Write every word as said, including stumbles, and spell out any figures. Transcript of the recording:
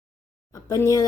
അപ്പം ഇനി.